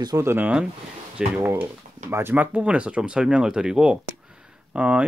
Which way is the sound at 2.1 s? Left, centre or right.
Right.